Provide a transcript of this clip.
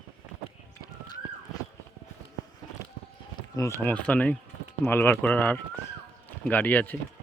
কোনো সমস্যা নেই মাল বার করার, আর গাড়ি আছে।